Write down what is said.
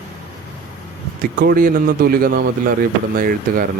തിക്കോടിയൻ എന്ന തൂലികാനാമത്തിൽ അറിയപ്പെടുന്ന എഴുത്തുകാരൻ.